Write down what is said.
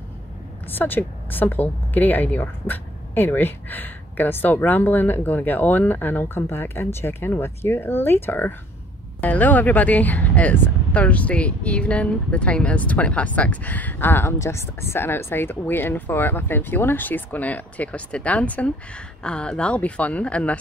Such a simple, great idea. Anyway, gonna stop rambling, I'm gonna get on, and I'll come back and check in with you later. Hello everybody, it's Thursday evening, the time is 20 past 6. I'm just sitting outside waiting for my friend Fiona. She's gonna take us to dancing. That'll be fun in this